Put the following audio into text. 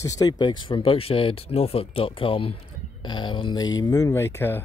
This is Steve Biggs from boatshednorfolk.com on the Moonraker